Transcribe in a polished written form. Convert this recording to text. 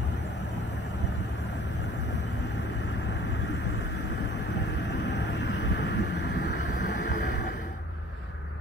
(no speech)